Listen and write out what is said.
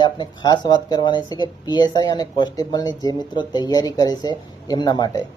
આપણે ખાસ વાત કરવાની છે કે પીએસઆઈ અને કોન્સ્ટેબલની જે મિત્રો તૈયારી કરે છે એમના માટે.